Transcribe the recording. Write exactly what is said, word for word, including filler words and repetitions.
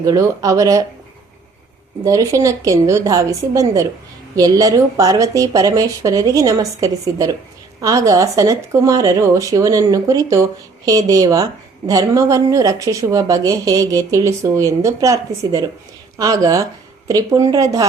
ಅವರ ದರ್ಶನಕ್ಕೆಂದು ಧಾವಿಸಿ ಬಂದರು. ಎಲ್ಲರೂ ಪಾರ್ವತಿ ಪರಮೇಶ್ವರರಿಗೆ ನಮಸ್ಕರಿಸಿದರು. ಆಗ ಸನತ್ಕುಮಾರರು ಶಿವನನ್ನು ಕುರಿತು, ಹೇ ದೇವ, ಧರ್ಮವನ್ನು ರಕ್ಷಿಸುವ ಬಗೆ ಹೇಗೆ ತಿಳಿಸು ಎಂದು ಪ್ರಾರ್ಥಿಸಿದರು. ಆಗ ತ್ರಿಪುಂಡ್ರಧಾರಿ.